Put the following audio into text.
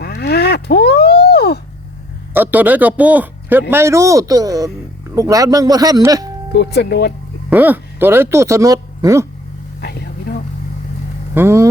าโธ่ เอาตัวไหนก็ปูเฮ็ดไม่ดูตัวลูกหลานมึงบ่ทันไหม ตู้สนด เฮ้อตัวไหนตู้สนดเฮ้อ ไปแล้วพี่น้อง เอ